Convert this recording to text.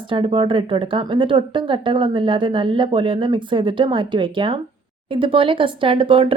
Custard powder ഇട്ട് കൊടുക്കാം. എന്നിട്ട് ഒട്ടും കട്ടകളൊന്നുമില്ലാതെ നല്ല പോലെ ഒന്ന് മിക്സ് ചെയ്തിട്ട് മാറ്റി വയ്ക്കാം. ഇതുപോലെ കസ്റ്റാർഡ് പൗഡർ.